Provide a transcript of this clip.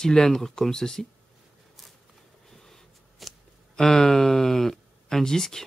Cylindre comme ceci. Un disque.